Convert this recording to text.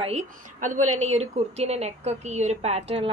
അതുപോലെ തന്നെ ഈ ഒരു കുർത്തിന്റെ നെക്കൊക്കെ ഈ ഒരു പാറ്റേണിലാണ്.